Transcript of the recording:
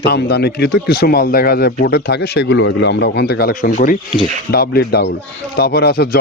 আমদানিকৃত কিছু মাল দেখা যায় পোর্টে থাকে, সেগুলো এগুলো আমরা ওখান থেকে কালেকশন করি। ডাবলির ডাউল। তারপরে আছে।